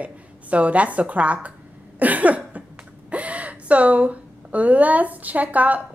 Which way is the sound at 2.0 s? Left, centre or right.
Right.